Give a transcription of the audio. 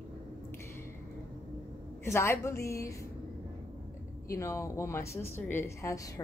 Because I believe, you know, when my sister has her.